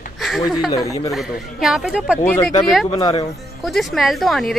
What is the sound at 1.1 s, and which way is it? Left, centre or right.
A woman's voice, centre.